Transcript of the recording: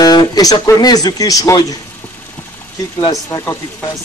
És akkor nézzük is, hogy kik lesznek, akik felszállnak.